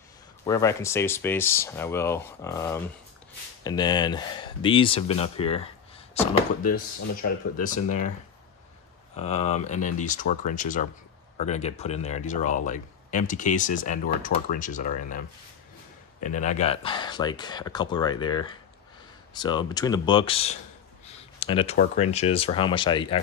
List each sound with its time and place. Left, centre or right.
0.5 s speech: centre
9.1 s speech: left